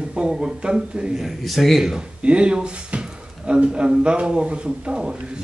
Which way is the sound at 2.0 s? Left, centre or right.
Right.